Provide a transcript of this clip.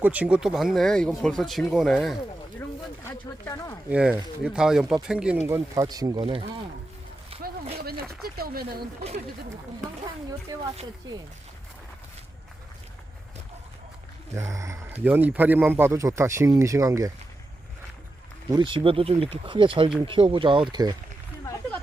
꽃 진 것도 많네. 이건 벌써 진 거네. 이런 건 다 줬잖아. 예, 이게 다 연밥 생기는 건 다 진 거네. 어. 그래서 우리가 맨날 축제 때 오면은 꽃을 제대로 못 보는 항상 요때 왔었지. 야, 연 이파리만 봐도 좋다. 싱싱한 게. 우리 집에도 좀 이렇게 크게 잘 좀 키워보자. 어떻게.